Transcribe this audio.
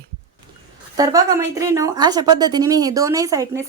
तर बघा मैत्रिणींनो, अशा पद्धतीने मी हे दोनही साईडने.